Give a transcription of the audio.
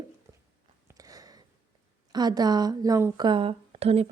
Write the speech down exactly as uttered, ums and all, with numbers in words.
আদা, লঙ্কা, ধনে।